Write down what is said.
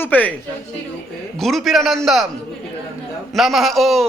রূপে গুরু পীরানন্দম নমঃ। ও।